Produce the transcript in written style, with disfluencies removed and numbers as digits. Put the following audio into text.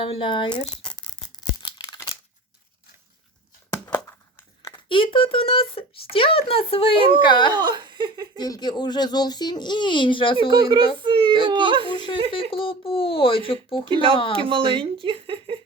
Вставляєш. І тут у нас ще одна свинка. О, Тільки уже зовсім інша яка свинка. красива! Такий пушистий клубочок Ляпки пухнастий. маленькі.